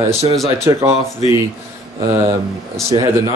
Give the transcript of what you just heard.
As soon as I took off the, see, I had the